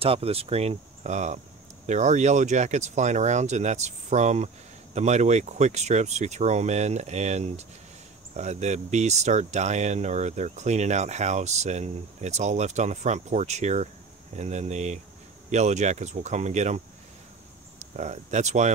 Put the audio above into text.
Top of the screen, there are yellow jackets flying around, and that's from the Miteaway quick strips. We throw them in and the bees start dying, or they're cleaning out house, and it's all left on the front porch here, and then the yellow jackets will come and get them. That's why